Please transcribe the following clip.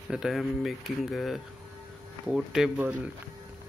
That I am making a portable.